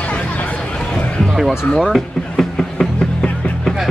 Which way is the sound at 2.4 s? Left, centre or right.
Centre.